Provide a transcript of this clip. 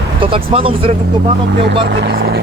To tak zwaną zredukowaną miał bardzo nisko.